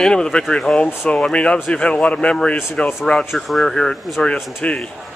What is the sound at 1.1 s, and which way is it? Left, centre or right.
A woman's voice, centre.